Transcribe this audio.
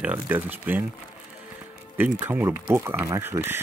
It doesn't spin. Didn't come with a book, I'm actually